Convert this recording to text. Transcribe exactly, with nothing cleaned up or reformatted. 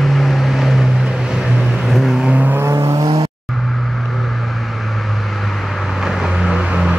(no speech)